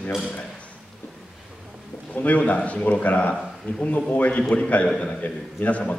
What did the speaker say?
目を迎えます。このような日頃から日本の防衛にご理解をいただける皆様。